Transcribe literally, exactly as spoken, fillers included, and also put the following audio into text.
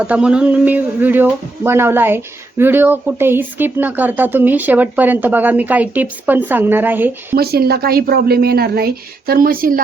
होता, म्हणून मी व्हिडिओ बनवला आहे. व्हिडिओ कुठेही स्किप न करता तुम्ही शेवटपर्यंत बघा. मी काही टिप्स पण सांगणार आहे. मशीनला काही प्रॉब्लेम येणार नाही. तर मशीनला.